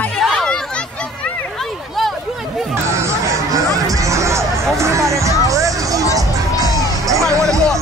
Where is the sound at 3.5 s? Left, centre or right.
Right.